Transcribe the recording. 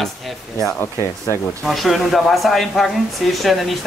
Ja, okay, sehr gut. Mal schön unter Wasser einpacken, Seesterne nicht.